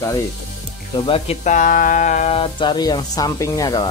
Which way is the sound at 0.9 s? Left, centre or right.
Centre.